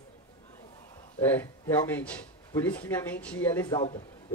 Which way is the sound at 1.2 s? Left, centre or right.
Centre.